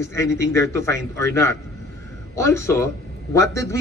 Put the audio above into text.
Anything there to find or not. Also, what did we